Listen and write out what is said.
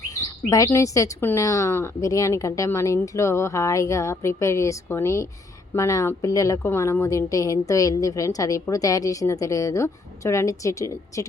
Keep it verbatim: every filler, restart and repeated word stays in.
బయట నుంచి తెచ్చుకున్న బిర్యానీ కంటే మన ఇంట్లో హాయిగా ప్రిపేర్ చేసుకొని మన పిల్లలకు మనము తింటే ఎంతో హెల్తీ ఫ్రెండ్స్. అది ఎప్పుడు తయారు చేసిందో తెలియదు. చూడండి, చిటి చిటి.